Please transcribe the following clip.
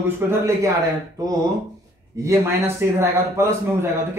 इसको इधर लेके आ रहे हैं तो ये माइनस से इधर आएगा तो प्लस में हो जाएगा, तो।